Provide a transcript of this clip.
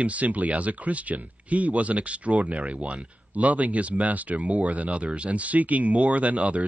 Him simply as a Christian. He was an extraordinary one, loving his master more than others, and seeking more than others.